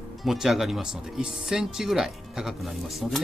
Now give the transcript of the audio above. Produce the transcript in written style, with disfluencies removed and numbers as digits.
持ち上がりますので、1センチぐらい高くなりますのでね。